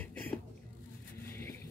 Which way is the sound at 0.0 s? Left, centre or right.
Centre.